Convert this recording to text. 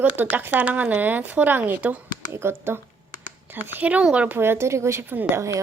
이것도 짝사랑하는 소랑이도 이것도 다 새로운 걸 보여드리고 싶은데요.